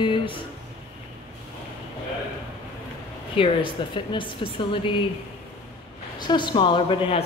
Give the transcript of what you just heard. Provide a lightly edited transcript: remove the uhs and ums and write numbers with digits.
Here is the fitness facility. So smaller, but it has